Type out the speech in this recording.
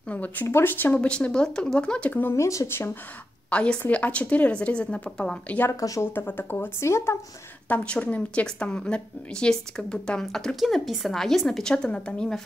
Ну вот, чуть больше, чем обычный блокнотик, но меньше, чем, а если А4 разрезать напополам. Ярко-желтого такого цвета, там черным текстом есть как будто от руки написано, а есть напечатано там имя.